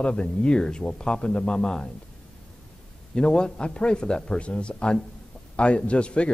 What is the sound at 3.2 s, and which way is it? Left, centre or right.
A man's voice, centre.